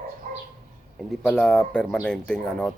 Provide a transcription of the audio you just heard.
Hindi pala permanenteng ano.